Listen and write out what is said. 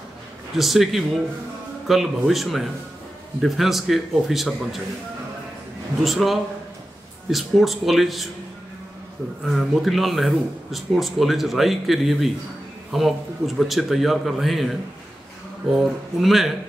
जिससे कि वो कल भविष्य में डिफेंस के ऑफिसर बन सकें। दूसरा, sports college Motilal Nehru sports college Rai के लिए भी हम अब कुछ बच्चे तैयार कर रहे हैं और उनमें।